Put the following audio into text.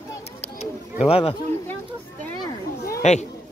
Delilah. Come down the stairs. Hey.